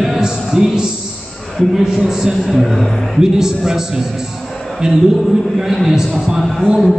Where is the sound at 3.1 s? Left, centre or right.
Centre.